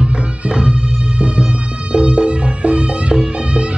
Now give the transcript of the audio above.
(no speech)